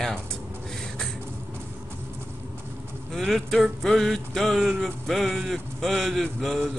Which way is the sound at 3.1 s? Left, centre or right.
Centre.